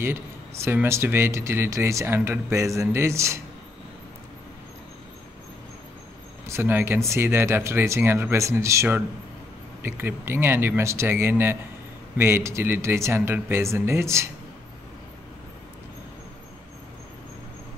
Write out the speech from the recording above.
So you must wait till it reaches 100%. So now you can see that after reaching 100% it showed decrypting, and you must again wait till it reaches 100%.